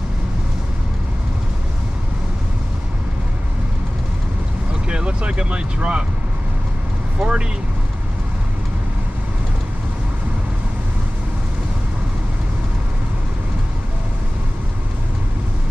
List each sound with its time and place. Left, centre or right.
4.8 s vehicle: right
7.2 s vehicle: right